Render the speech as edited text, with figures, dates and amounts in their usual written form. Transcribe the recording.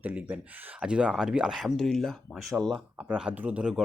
লিখবেন। আর যদি আরবি আলহামদুলিল্লাহ, মাশাআল্লাহ, আপনার হাত দুটো ধরে।